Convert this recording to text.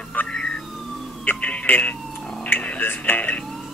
Oh, that's why.